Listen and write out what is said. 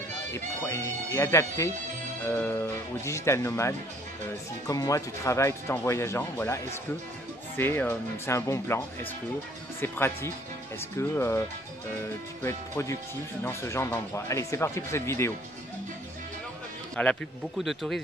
est adapté aux digital nomades? Si comme moi tu travailles tout en voyageant, voilà, est-ce que c'est un bon plan? Est-ce que c'est pratique? Est-ce que tu peux être productif dans ce genre d'endroit? Allez, c'est parti pour cette vidéo. Alors, beaucoup de touristes.